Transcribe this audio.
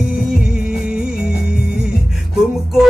तुमको।